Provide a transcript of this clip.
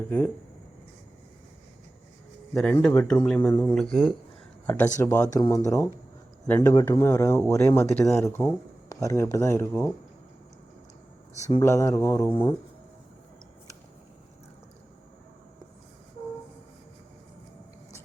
இருக்குது. இந்த ரெண்டு பெட்ரூம்லேயும் வந்து உங்களுக்கு அட்டாச்சு பாத்ரூம் வந்துடும். ரெண்டு பெட்ரூமே ஒரே மாதிரி தான் இருக்கும். பாருங்கள், இப்படி தான் இருக்கும். சிம்பிளாக தான் இருக்கும் ரூமு.